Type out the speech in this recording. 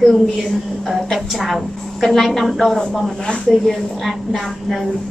គឺមានទឹកច្រើន។ កន្លែងដាំដុះរបស់ម្នាស់គឺយើងអាចដាំនៅ